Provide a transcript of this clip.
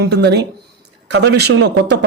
ఉంటుందని, కథ విషయంలో కొత్త.